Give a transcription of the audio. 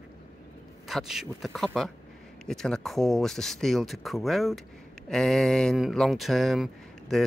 Touch with the copper, it's going to cause the steel to corrode, and long term the